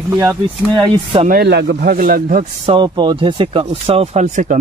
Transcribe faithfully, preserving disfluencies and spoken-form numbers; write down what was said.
आप इसमें इस समय लगभग लगभग सौ पौधे से कम, सौ फल से कम।